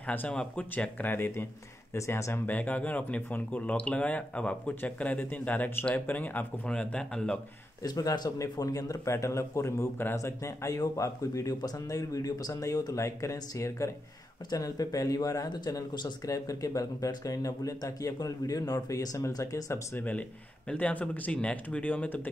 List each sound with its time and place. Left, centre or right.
0.0 s speech: left
2.0 s speech: left
2.4 s speech: left
6.7 s speech: centre
7.8 s speech: left
14.5 s speech: left
15.5 s speech: left
16.3 s speech: left
20.0 s speech: left